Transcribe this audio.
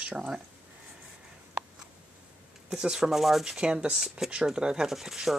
On it. This is from a large canvas picture that I have a picture.